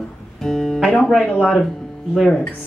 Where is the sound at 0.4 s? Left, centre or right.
Centre.